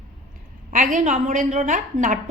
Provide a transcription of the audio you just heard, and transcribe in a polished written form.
Again Amarendranath Natya.